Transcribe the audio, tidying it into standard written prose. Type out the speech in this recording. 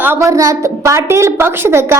Amaranth Patil, ಪಕ್ಷದ.